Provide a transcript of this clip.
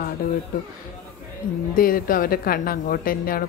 പാടുപെട്ടു. എന്ത് ചെയ്തിട്ടും അവരുടെ കണ്ണ് അങ്ങോട്ട് തന്നെയാണ്.